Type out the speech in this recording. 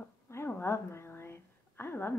I love my life. I love